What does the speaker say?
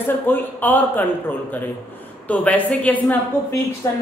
कोई और कंट्रोल करे, तो वैसे केस में आपको पीक।